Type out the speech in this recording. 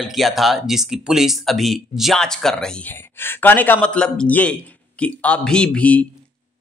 किया था, जिसकी पुलिस अभी जांच कर रही है। कहने का मतलब ये कि अभी भी।